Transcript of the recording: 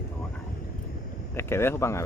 Es que de eso van a